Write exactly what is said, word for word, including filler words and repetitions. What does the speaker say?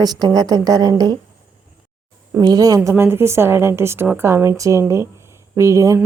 ఇష్టంగా తింటారండి. మీలో ఎంతమందికి సలాడ్ అంటే ఇష్టమో కామెంట్ చేయండి. వీడియో.